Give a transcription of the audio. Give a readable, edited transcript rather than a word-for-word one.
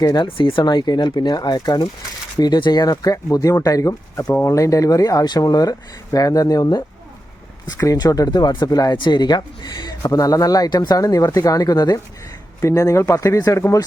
കഴിഞ്ഞാൽ, സീസൺ ആയി കഴിഞ്ഞാൽ പിന്നെ അയക്കാനും വീഡിയോ ചെയ്യാനൊക്കെ ബുദ്ധിമുട്ടായിരിക്കും. അപ്പോൾ ഓൺലൈൻ ഡെലിവറി ആവശ്യമുള്ളവർ വേഗം തന്നെ ഒന്ന് സ്ക്രീൻഷോട്ട് എടുത്ത് വാട്സപ്പിൽ അയച്ചു തരിക. അപ്പോൾ നല്ല നല്ല ഐറ്റംസാണ് നിവർത്തി കാണിക്കുന്നത്. പിന്നെ നിങ്ങൾ 10 പീസ് എടുക്കുമ്പോൾ